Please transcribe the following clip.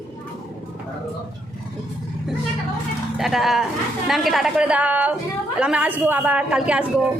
Tata, ম্যামকে tata করে দাও। তাহলে আমি আসবো আবার, কালকে আসবো।